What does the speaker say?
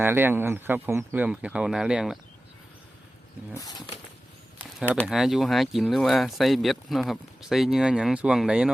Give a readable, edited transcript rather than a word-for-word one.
าแล้งกันครับผมเริ่มเข้าหน้าแล้งแล้ว นะครับ ถ้าไปหาอยู่หากินหรือว่าใส่เบ็ดเนาะครับใส่เหยื่อหยังช่วงไหนเนาะ